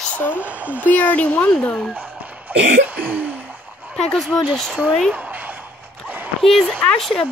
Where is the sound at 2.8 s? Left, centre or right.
Right.